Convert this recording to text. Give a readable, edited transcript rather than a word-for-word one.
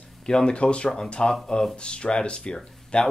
Get on the coaster on top of Stratosphere. That